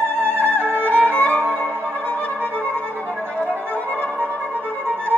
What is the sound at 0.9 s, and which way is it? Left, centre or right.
Violin, left.